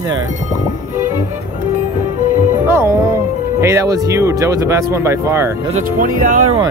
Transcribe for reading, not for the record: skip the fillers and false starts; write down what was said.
There. Oh. Hey, that was huge. That was the best one by far. That was a $20 one.